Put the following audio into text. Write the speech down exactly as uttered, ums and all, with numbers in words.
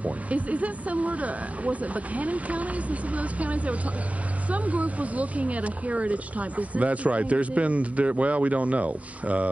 Point. Is, is that similar to, was it Buchanan Counties and some of those counties that were talking? Some group was looking at a heritage type. Is this the That's right. There's same thing? been, there, well, we don't know. Uh,